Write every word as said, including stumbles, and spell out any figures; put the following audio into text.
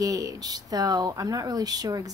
Gauge, though I'm not really sure exactly.